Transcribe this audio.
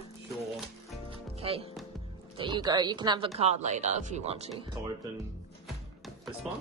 Sure. Okay. There you go. You can have the card later if you want to. I'll open this one.